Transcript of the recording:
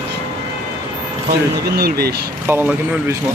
Qalinligi 0.5. Qalinligi 0.5.